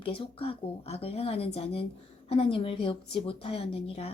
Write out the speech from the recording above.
속하고 악을 행하는 자는 하나님을 배웁지 못하였느니라.